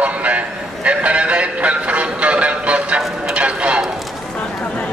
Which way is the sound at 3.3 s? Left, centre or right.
Right.